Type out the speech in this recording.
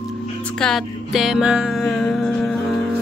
使ってます。